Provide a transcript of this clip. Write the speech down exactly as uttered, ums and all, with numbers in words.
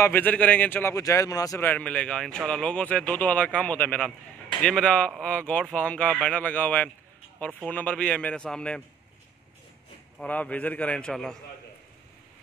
आप विज़िट करेंगे इंशाल्लाह आपको जायज़ मुनासिब रेट मिलेगा इंशाल्लाह। लोगों से दो दो हज़ार कम होता है मेरा। ये मेरा गॉड फार्म का बैनर लगा हुआ है और फ़ोन नंबर भी है मेरे सामने, और आप विज़िट करें इंशाल्लाह।